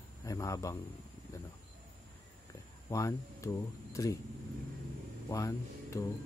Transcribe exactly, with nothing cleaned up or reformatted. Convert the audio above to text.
Ay mahabang ano. Okay. one, two, three. one, two,